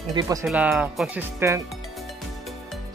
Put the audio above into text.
Hindi pa sila consistent.